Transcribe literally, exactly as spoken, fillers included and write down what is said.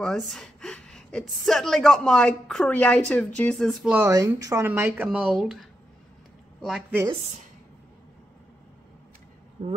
Was. It certainly got my creative juices flowing, trying to make a mold like this.